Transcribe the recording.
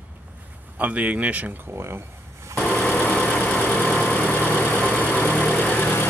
of the ignition coil.